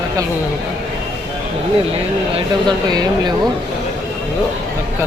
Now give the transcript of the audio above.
రకాలు ఉన్నాయి. అన్నీ లేని ఐటమ్స్ అంటూ ఏం లేవు. ఇదిగో.